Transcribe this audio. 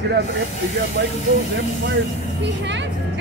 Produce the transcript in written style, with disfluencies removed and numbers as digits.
You have microphones, amplifiers. He has.